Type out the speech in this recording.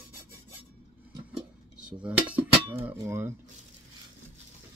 So that's that one.